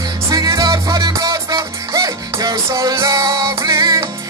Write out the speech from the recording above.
Sing it out for the girls now. Hey, you're so lovely.